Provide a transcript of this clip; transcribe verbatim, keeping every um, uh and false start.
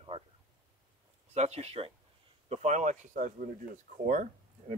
Harder. So that's your strength. The final exercise we're gonna do is core. And